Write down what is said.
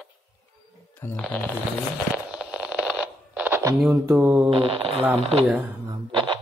Kita nyalakan dulu. Ini untuk lampu ya, lampu.